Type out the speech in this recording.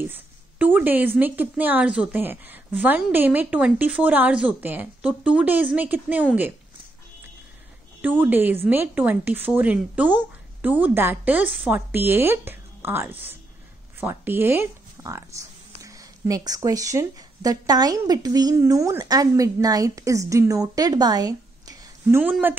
2 days में कितने hours होते हैं? 1 डे में 24 आवर्स होते हैं, तो 2 डेज में कितने होंगे? 2 डेज में 24 into 2, that is 48 hours. 48 hours. Next question, the time between noon and midnight is denoted by. Noon मतलब।